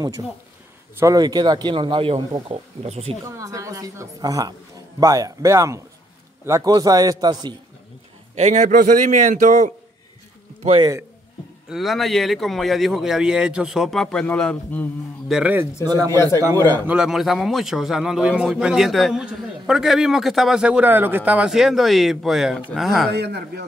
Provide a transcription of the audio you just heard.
Mucho. Solo que queda aquí en los labios un poco grasosito. Ajá. Vaya, veamos. La cosa está así. En el procedimiento, pues, la Nayeli, como ella dijo que ya había hecho sopa, pues no la de red, no la molestamos mucho, o sea, no anduvimos muy pendientes, porque vimos que estaba segura de lo que estaba haciendo y pues, ajá.